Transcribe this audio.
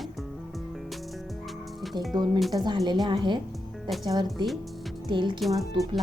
इथे 1-2 मिनटं झालेले आहेत. त्याच्यावरती तेल किंवा तूप.